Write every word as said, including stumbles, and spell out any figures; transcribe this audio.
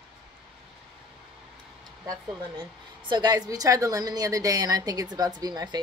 That's the lemon. So guys, we tried the lemon the other day and I think it's about to be my favorite.